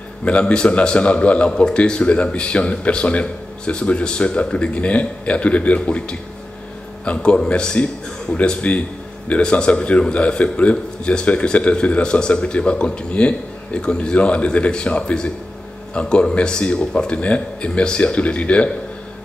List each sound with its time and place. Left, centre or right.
0.2 s a man's voice: centre